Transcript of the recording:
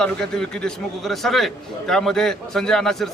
तालुक्यातील विकी देशमुख वगैरे सगळे, त्यामध्ये संजय अण्णा.